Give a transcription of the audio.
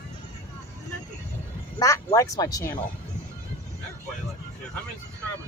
Matt likes my channel. Everybody likes you. How many subscribers?